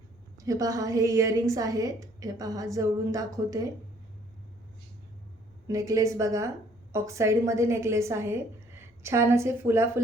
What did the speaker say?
हे पहा, हे इयरिंग्स आहेत. हे पहा, जवळून दाखवते. नेकलेस बघा, ऑक्साईडमध्ये नेकलेस आहे. छान असे फुला.